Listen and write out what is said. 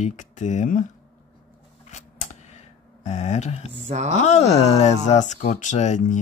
Tym. R. Zobacz. Ale zaskoczenie.